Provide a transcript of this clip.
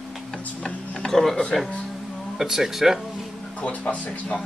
Quarter, okay. At 6, yeah? 6:15, not.